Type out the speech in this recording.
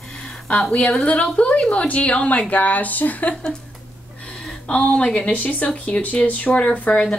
We have a little poo emoji. Oh my gosh. Oh my goodness, she's so cute. She has shorter fur than